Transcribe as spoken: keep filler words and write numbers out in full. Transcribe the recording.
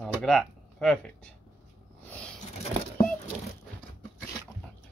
Oh, look at that. Perfect.